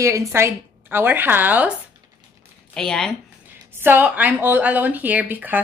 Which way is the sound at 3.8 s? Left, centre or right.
Right.